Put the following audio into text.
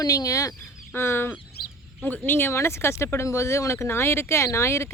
நீங்கள் மனசு கஷ்டப்படும் போது உனக்கு நான் இருக்கேன், நான் இருக்கேன்.